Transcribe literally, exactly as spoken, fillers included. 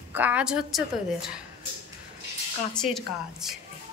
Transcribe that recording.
কাজ হচ্ছে তো এদের, কাঁচের কাজ।